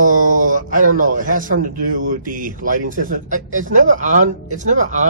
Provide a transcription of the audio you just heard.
I don't know. It has something to do with the lighting system. It's never on. It's never on.